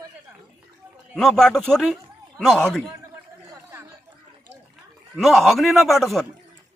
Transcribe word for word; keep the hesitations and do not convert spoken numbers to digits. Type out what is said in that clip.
न बाटो छोड्ने न हग्ने, न हग्ने न बाटो छोड्ने।